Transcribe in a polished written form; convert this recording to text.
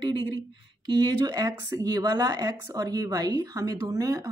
Degree, कि ये जो x, ये वाला x और ये y, हमें दोनों।